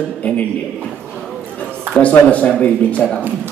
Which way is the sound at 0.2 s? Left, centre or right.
Left.